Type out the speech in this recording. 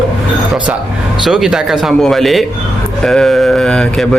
Rosak. So kita akan sambung balik kabel.